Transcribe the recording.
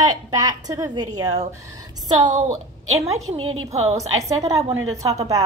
Back to the video. So in my community post, I said that I wanted to talk about